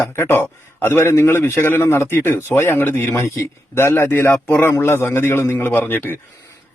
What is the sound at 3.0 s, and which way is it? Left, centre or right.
Speech, left.